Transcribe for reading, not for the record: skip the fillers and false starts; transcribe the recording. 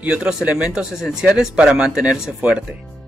y otros elementos esenciales para mantenerse fuerte.